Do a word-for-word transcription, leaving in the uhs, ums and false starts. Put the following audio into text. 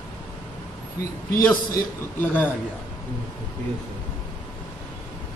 P S लगाया गया।